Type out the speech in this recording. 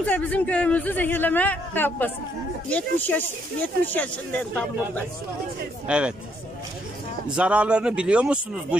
Kimse bizim köyümüzü zehirlemeye kalkmasın. 70 yaşındayım tam burada. Evet. Zararlarını biliyor musunuz bu